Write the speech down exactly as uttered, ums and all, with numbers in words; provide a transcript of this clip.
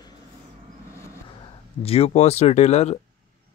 Jio P O S retailer.